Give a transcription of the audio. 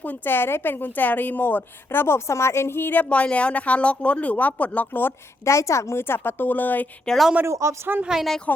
กุญแจได้เป็นกุญแจรีโมท ระบบ Smart Entry เรียบร้อยแล้วนะคะ ล็อกรถหรือว่าปลดล็อกรถได้จากมือจับประตูเลย เดี๋ยวเรามาดูออปชั่นภายในของ